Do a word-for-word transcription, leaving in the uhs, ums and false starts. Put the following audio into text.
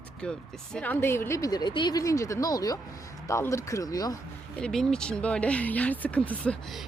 Gövdesi. Her an devrilebilir. E devrilince de ne oluyor? Dalları kırılıyor. Hele benim için böyle yer sıkıntısı.